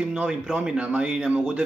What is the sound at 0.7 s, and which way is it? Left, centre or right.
Speech, right.